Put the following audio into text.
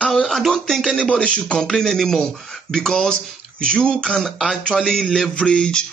I don't think anybody should complain anymore, because you can actually leverage.